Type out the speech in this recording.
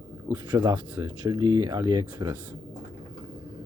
U sprzedawcy, czyli AliExpress.